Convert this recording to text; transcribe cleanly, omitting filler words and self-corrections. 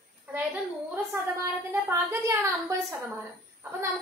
അതായത് 100 ശതമാനത്തിന്റെ പകുതിയാണ് 50%. അപ്പൊ നമുക്ക്